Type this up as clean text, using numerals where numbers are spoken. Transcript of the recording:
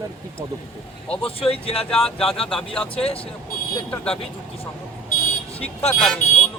কি পদক্ষেপ? অবশ্যই যা যা যা যা দাবি আছে সে প্রত্যেকটা দাবি যুক্তিসঙ্গত। শিক্ষার দাবি অন্য।